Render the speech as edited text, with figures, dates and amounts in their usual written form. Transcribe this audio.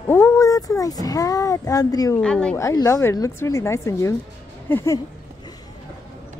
Oh, that's a nice hat, Andrew. I love it. It looks really nice on you.